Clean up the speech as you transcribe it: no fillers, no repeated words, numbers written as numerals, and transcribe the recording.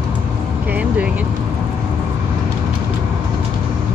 Okay, I'm doing it.